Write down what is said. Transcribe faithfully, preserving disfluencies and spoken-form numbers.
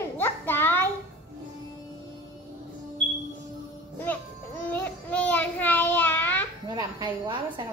Rất rồi. Mẹ mẹ mẹ làm hay à? Mẹ làm hay quá. Sao?